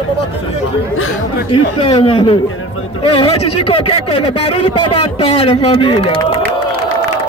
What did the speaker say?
Então, mano, antes de qualquer coisa, barulho pra batalha, família.